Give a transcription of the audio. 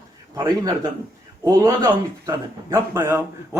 Parayı nereden? Oğluna da almış bir tane. Yapma ya.